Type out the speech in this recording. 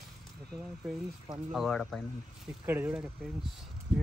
Friends పండ్లు. అగోడ పైన. ఇక్కడ చూడండి ఫ్రెండ్స్.